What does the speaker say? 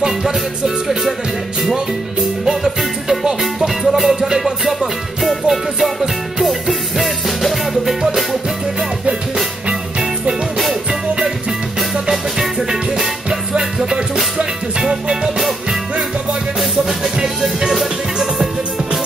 Gotta get subscription and get drunk on the fruits of the bomb. Fuck to the motel, they want summer. Four focus armors, 4 these hands. And I'm out of the money, we're picking out the king. It's for all sorts of all ages. It's a number into the king. Best friend, commercial strangers. Come on, come, move my bag and some indicating, innovating, innovating.